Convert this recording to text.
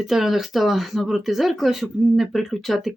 Спеціально так стала навпроти зеркала, щоб не переключати.